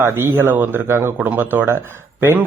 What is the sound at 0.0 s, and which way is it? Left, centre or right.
A man's voice, right.